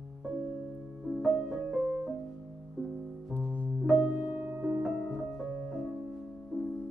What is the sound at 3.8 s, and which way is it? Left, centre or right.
Music, centre.